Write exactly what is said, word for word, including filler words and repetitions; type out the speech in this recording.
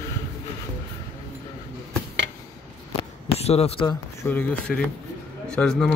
Üst tarafta şöyle göstereyim. İçerisinde.